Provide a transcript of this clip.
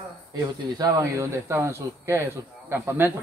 Ellos utilizaban y donde estaban sus campamentos.